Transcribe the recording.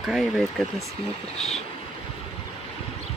Успокаивает, когда смотришь.